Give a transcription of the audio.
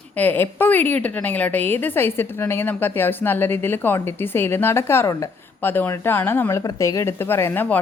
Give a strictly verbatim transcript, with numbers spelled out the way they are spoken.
എപ്പോൾ വീഡിയോ ഇട്ടിട്ടുണ്ടെങ്കിലും കേട്ടോ, ഏത് സൈസ് ഇട്ടിട്ടുണ്ടെങ്കിൽ നമുക്ക് അത്യാവശ്യം നല്ല രീതിയിൽ ക്വാണ്ടിറ്റി സെയിൽ നടക്കാറുണ്ട്. അപ്പോൾ അതുകൊണ്ടിട്ടാണ് നമ്മൾ പ്രത്യേകം എടുത്ത് പറയുന്നത്.